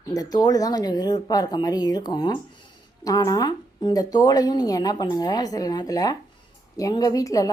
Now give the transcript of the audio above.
இந்த தோல் தான் கொஞ்சம் விறுவிறுப்பாக இருக்க மாதிரி இருக்கும். ஆனால் இந்த தோலையும் நீங்கள் என்ன பண்ணுங்கள், சில நேரத்தில் எங்கள் வீட்டிலலாம்.